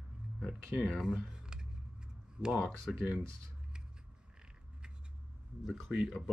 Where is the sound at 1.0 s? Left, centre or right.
Centre.